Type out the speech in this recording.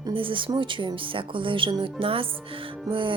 Не засмучуємося, коли женуть нас. Ми